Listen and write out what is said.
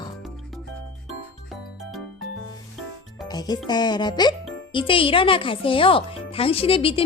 알겠어요, 여러분? 이제 일어나 가세요. 당신의 믿음.